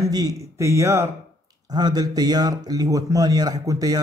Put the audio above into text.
عندي تيار، هذا التيار اللي هو 8 راح يكون تيار.